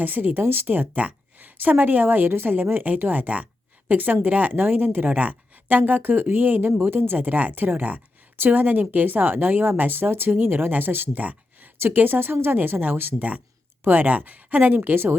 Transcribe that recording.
다스리던 시대였다. 사마리아와 예루살렘을 애도하다. 백성들아 너희는 들어라. 땅과 그 위에 있는 모든 자들아 들어라. 주 하나님께서 너희와 맞서 증인으로 나서신다. 주께서 성전에서 나오신다. 보아라, 하나님께서.